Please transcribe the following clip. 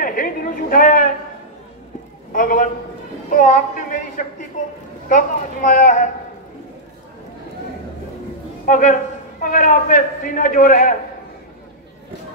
ही धनुष उठाया है। भगवान, तो आपने मेरी शक्ति को कब आजमाया है? अगर आप में सीना जोर है।